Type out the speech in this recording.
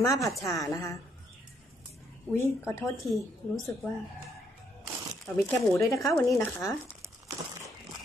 ม่าผัดฉ่านะคะ อุ๊ยขอโทษทีรู้สึกว่า เรามีแคบหมูด้วยนะคะวันนี้นะคะ